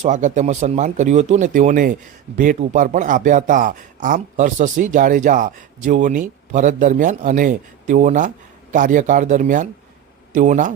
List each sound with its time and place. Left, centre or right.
0.0 s speech: right